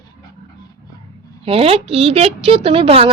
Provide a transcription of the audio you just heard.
হ্যাঁ, কি দেখছো তুমি? ভাঙা।